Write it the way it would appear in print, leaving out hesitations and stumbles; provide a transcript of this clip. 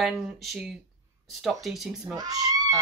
When she stopped eating so much.